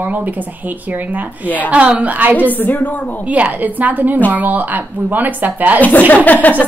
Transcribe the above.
Because I hate hearing that. Yeah. It's the new normal. Yeah, it's not the new normal. We won't accept that. It's just